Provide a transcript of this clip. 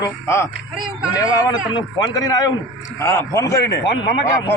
હા. હું લેવા આવવાનો, તમને ફોન કરીને આવ્યો હું. હા, ફોન કરીને. ફોન મામા ક્યાં?